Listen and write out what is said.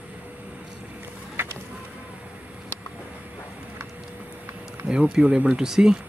I hope you're able to see.